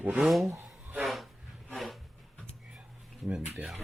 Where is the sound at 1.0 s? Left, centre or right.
Centre.